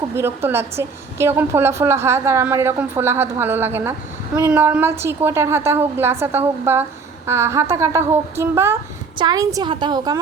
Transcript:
খুব বিরক্ত লাগছে, কীরকম ফোলা ফোলা হাত, আর আমার এরকম ফোলা হাত ভালো লাগে না। মানে নর্মাল 3/4 হাতা হোক, গ্লাস হাতা হোক, বা হাতা কাটা হোক, কিংবা 4 ইঞ্চি হাতা হোক, আমার।